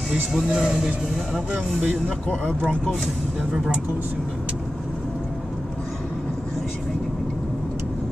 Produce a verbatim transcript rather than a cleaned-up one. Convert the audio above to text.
Baseball nila, ang baseball nila. Alam ko yung ba- nila, uh, Broncos, eh. Denver Broncos. Yung